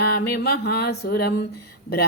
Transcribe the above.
మహాసురం.